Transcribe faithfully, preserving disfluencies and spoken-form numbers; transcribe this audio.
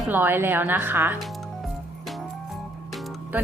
ร้อยแล้วนะคะ